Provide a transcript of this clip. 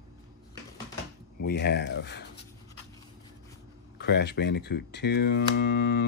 We have Crash Bandicoot 2.